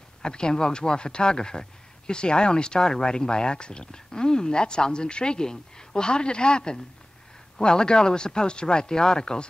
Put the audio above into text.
I became Vogue's war photographer. You see, I only started writing by accident. That sounds intriguing. Well, how did it happen? Well, the girl who was supposed to write the articles